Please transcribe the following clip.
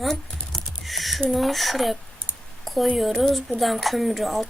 Şunu şuraya koyuyoruz. Buradan kömürü alt.